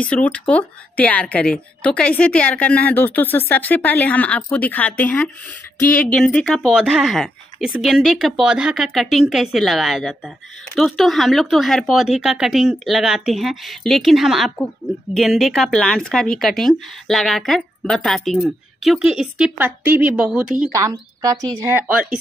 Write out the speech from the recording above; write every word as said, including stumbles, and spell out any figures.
इस रूट को तैयार करें। तो कैसे तैयार करना है दोस्तों, तो सबसे पहले हम आपको दिखाते हैं कि ये गेंदे का पौधा है। इस गेंदे का पौधा का कटिंग कैसे लगाया जाता है। दोस्तों हम लोग तो हर पौधे का कटिंग लगाते हैं, लेकिन हम आपको गेंदे का प्लांट्स का भी कटिंग लगाकर बताती हूँ, क्योंकि इसकी पत्ती भी बहुत ही काम का चीज़ है और इस।